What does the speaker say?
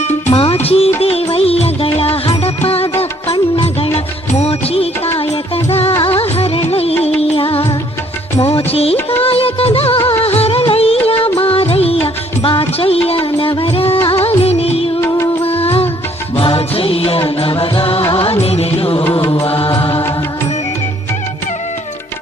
Machil ದೇವಯ್ಯಗಳ ಹಡಪಾದ ಪಣ್ಣಗಳ Mochi ಕಾಯಕದ Haralayya, Mochi ಕಾಯಕದ Haralayya Marayya ಬಾಚಯ್ಯನವರ ನೆನೆಯುವ, ಬಾಚಯ್ಯನವರ ನೆನೆಯುವ.